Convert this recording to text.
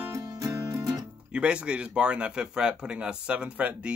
You're basically just barring that 5th fret, putting a 7th fret D